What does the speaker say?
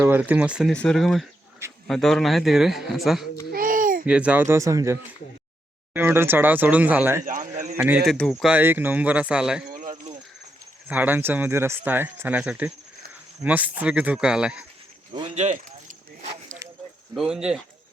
वरती मस्त निसर्गमय वातावरण आहे तिकडे. असा हे जाव तेव्हा समजेल. किलोमीटर चढाव चढून झालाय आणि इथे धोका एक नंबर असा आलाय. झाडांच्या मध्ये रस्ता आहे चालण्यासाठी, मस्तपैकी धोका आलाय. डोंजे डोंजे.